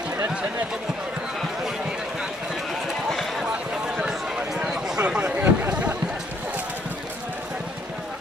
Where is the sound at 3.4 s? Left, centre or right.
Centre.